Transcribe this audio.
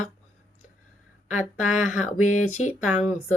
Attā have jitaṃ